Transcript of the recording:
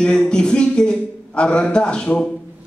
Identifique a Randazzo.